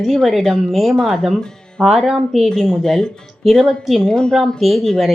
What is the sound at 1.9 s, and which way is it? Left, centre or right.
Speech, centre.